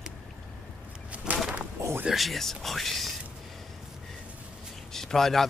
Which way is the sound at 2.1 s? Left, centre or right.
Centre.